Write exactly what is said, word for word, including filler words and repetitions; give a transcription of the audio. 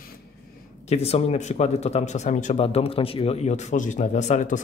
Kiedy są inne przykłady, to tam czasami trzeba domknąć i, i otworzyć nawias, ale to